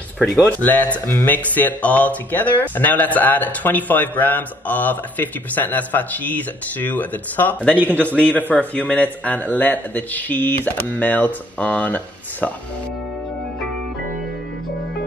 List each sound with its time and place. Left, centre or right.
0.5 s speech: centre